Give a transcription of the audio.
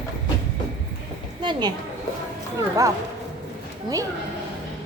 นั่นไง อยู่เปล่า อุ้ย